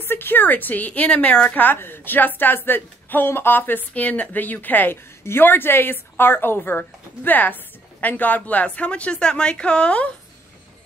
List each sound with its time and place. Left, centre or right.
0.0 s speech: left; by 1.6 s centre
1.6 s a woman's voice: left; by 10.0 s centre